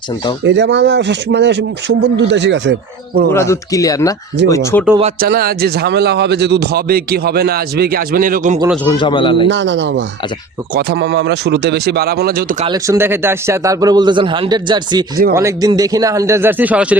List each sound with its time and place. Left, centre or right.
0.4 s speech: right
3.3 s speech: centre
5.2 s speech: right
8.7 s speech: centre
9.0 s speech: left
9.5 s speech: right
12.6 s a man's voice: centre